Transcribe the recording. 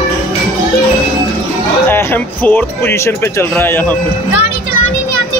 अहम fourth position पे चल रहा है यहाँ पे। गाड़ी चलानी नहीं आती।